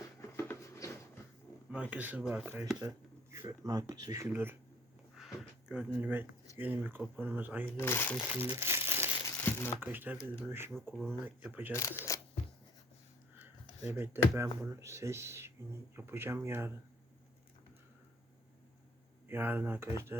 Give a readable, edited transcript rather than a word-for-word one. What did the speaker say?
Markası bu arkadaşlar. Şu markası şudur. Gördüğünüz gibi yeni mikrofonumuz hayırlı olsun şimdi. Şimdi arkadaşlar biz bunu şimdi kullanımı yapacağız. Elbette ben bunu ses yapacağım yarın. Yarın arkadaşlar.